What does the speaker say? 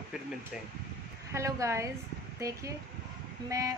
फिर मिलते हैं। हेलो गाइस, देखिए मैं